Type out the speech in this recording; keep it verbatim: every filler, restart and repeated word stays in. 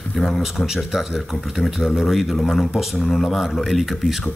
Rimangono sconcertati dal comportamento del loro idolo, ma non possono non amarlo e li capisco.